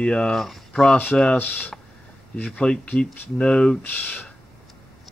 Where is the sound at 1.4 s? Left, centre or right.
Left.